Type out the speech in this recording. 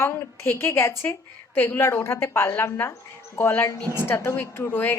থেকে গেছে, তো এগুলো আর ওঠাতে পারলাম না। গলার নিচটাতেও একটু রয়ে।